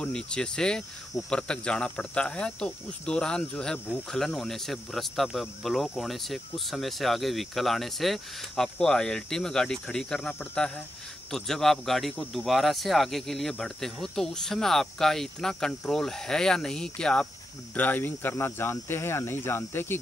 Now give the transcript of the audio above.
नीचे से ऊपर तक जाना पड़ता है। तो उस दौरान जो है भूस्खलन होने से, रास्ता ब्लॉक होने से, कुछ समय से आगे व्हीकल आने से आपको ILT में गाड़ी खड़ी करना पड़ता है। तो जब आप गाड़ी को दोबारा से आगे के लिए बढ़ते हो तो उस समय आपका इतना कंट्रोल है या नहीं कि आप ड्राइविंग करना जानते हैं या नहीं जानते कि।